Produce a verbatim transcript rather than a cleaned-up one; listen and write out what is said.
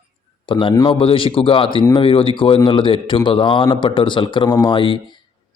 അപ്പം നന്മ ഉപദേശിക്കുക, തിന്മ വിരോധിക്കുക എന്നുള്ളത് ഏറ്റവും പ്രധാനപ്പെട്ട ഒരു സൽക്കർമ്മമായി.